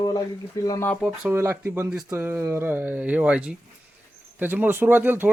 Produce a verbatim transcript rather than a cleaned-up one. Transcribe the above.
लागली की पिल्लांना आपोआप सवय लागती बंदिस्त र- हे व्हायची. त्याच्यामुळे सुरुवातीला थोडं.